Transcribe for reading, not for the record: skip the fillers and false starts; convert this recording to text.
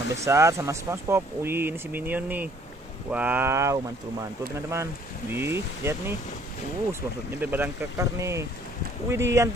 Besar sama SpongeBob. Wih, ini si Minion nih. Wow, mantul-mantul teman-teman. Wih, lihat nih. SpongeBobnya berbadan kekar nih. Wih,